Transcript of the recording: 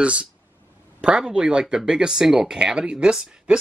Is probably like the biggest single cavity. This